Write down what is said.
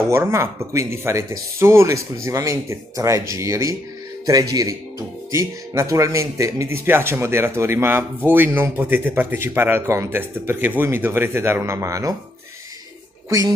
Warm up, quindi farete solo e esclusivamente tre giri, tre giri tutti. Naturalmente mi dispiace, moderatori, ma voi non potete partecipare al contest perché voi mi dovrete dare una mano. Quindi.